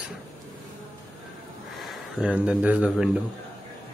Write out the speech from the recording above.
And then this is the window.